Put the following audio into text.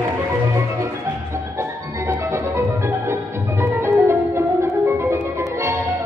(no speech)